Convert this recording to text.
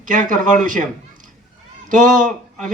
ક્યાં કરવાનું છે એમ. તો અમે.